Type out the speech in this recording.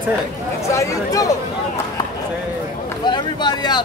That's it. That's how you do it. For everybody out.